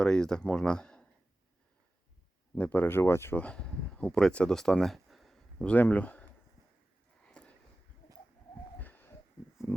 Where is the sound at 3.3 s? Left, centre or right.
Centre.